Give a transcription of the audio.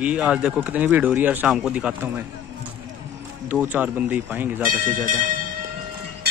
आज देखो कितनी भीड़ हो रही है, और शाम को दिखाता हूँ मैं, 2-4 बंदे ही पाएंगे ज़्यादा से ज़्यादा।